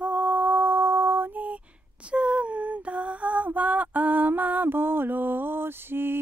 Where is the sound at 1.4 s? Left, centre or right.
Right.